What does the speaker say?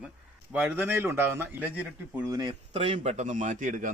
വഴുതനയിലുണ്ടാകുന്ന ഇലചുരുട്ടി പുഴുവിനെ എത്രയും പെട്ടെന്ന് മാറ്റിയെടുക്കാൻ.